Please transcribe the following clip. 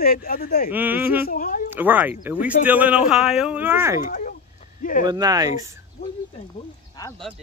Said the other day, is this Ohio? Right. Are we still in Ohio? Is this Right. Ohio? Yeah. Well, nice. So, what do you think, Boo? I loved it.